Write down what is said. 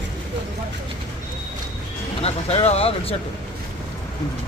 అన్న, కొంచెం సైడ్ రా, రెడ్ షర్ట్.